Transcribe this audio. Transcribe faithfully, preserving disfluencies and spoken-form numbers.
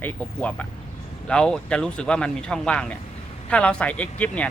ไอ้อวบๆอ่ะ แล้วจะรู้สึกว่ามันมีช่องว่างเนี่ย ถ้าเราใส่ X-Grip เนี่ย